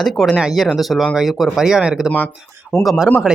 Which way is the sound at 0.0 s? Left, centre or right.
Centre.